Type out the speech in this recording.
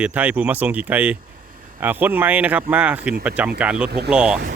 ษไทยผู้มาส่งขี้ไก่ คนใหม่นะครับมาขึ้นประจำการรถหกล้อ